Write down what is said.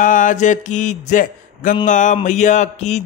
आज की जय, गंगा मैया की।